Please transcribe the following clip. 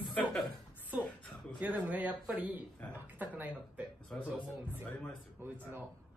そう。いやでもね、やっぱり負けたくないなってそりゃそうですよ。思うんですよ。当たり前ですよ。うちの。